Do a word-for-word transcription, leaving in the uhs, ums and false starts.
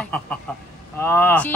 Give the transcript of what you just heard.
Ah.